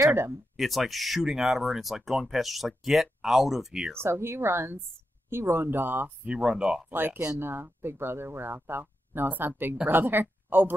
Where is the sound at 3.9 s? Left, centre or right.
Right.